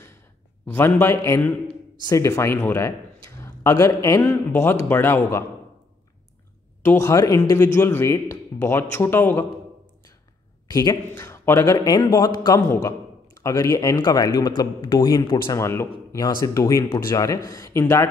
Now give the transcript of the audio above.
1 by n से define हो रहा है। अगर n बहुत बड़ा होगा तो हर इंडिविजुअल वेट बहुत छोटा होगा, ठीक है। और अगर n बहुत कम होगा, अगर ये n का वैल्यू मतलब दो ही इनपुट्स हैं, मान लो यहाँ से दो ही इनपुट्स जा रहे हैं, इन that.